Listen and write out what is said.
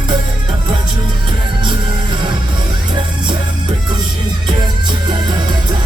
아파 죽겠지. 당장 뺏고 싶겠지.